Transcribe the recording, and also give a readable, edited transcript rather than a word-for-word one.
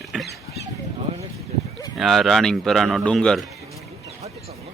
આ રાણીપરાનો ડુંગર.